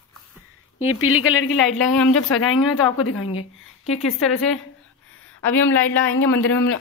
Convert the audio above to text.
ये पीली कलर की लाइट लगाएंगे, हम जब सजाएंगे ना तो आपको दिखाएंगे कि किस तरह से। अभी हम लाइट लगाएंगे मंदिर में।